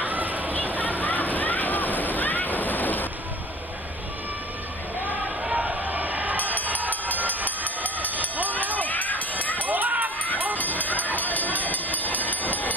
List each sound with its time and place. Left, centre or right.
0.0 s a sound: right
0.7 s slosh: left
5.6 s a sound: right
6.7 s music: right
7.8 s a sound: left
8.7 s crowd: left
9.4 s run: left
9.7 s run: right
10.6 s music: left